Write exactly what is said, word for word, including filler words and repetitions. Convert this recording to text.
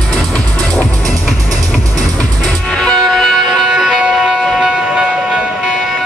(no speech)